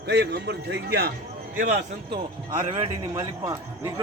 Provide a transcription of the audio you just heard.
કંઈક અમર થઈ ગયા એવા સંતો આ રવેડીની માલિકમાં નીકળી.